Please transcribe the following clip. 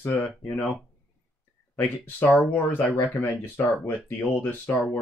You know? Like Star Wars, I recommend you start with the oldest Star Wars.